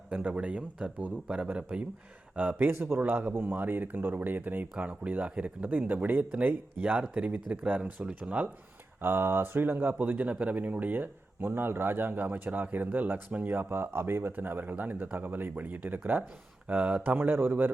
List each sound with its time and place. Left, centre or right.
0.1 s speech: right
7.4 s speech: centre
9.0 s speech: right
17.2 s speech: right